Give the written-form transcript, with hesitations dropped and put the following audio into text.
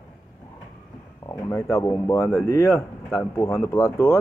Ó, como é que tá bombando ali, ó. Tá empurrando o platô.